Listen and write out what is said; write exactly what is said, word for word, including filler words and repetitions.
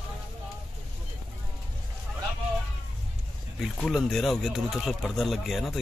बिल्कुल अंधेरा हो गया, दोनों तरफ से पर्दा लग गया है ना, तो।